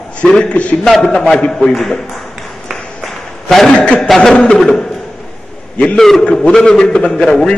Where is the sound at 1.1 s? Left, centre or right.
Centre.